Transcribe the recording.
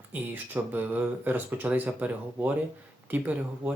І щоб розпочалися переговори, ті переговори.